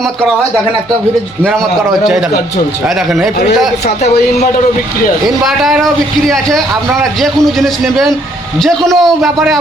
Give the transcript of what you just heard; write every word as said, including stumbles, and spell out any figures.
মেরামত করা হয়। দেখেন, একটা ফ্রিজ মেরামত করা হচ্ছে, এই দেখেন। কাজ চলছে। এই দেখেন, এই ফ্রিজটা। আর এর সাথে ওই ইনভার্টারও বিক্রি আছে। ইনভার্টারও বিক্রি আছে। আপনারা যে কোনো জিনিস নেবেন, যে কোনো ব্যাপারে।